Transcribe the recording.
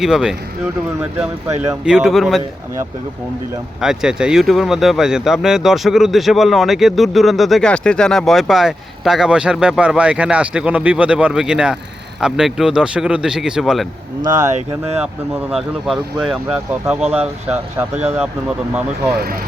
কিভাবে? ইউটিউবের মধ্যে আমি পাইলাম। ইউটিউবের আমি আপনাকে ফোন দিলাম। আচ্ছা আচ্ছা, ইউটিউবের মাধ্যমে পাইছেন। তো আপনি দর্শকের উদ্দেশ্যে বলেন, অনেকে দূর দূরান্ত থেকে আসতে চায় না, ভয় পায় টাকা পয়সার ব্যাপার, বা এখানে আসলে কোনো বিপদে পড়বে কিনা, আপনি একটু দর্শকের উদ্দেশ্যে কিছু বলেন। না, এখানে আপনার মতন আসলে ফারুক ভাই, আমরা কথা বলার সাথে সাথে আপনার মতন মানুষ হয় না।